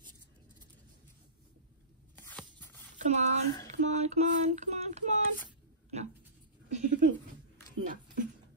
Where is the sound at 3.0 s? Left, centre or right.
Right.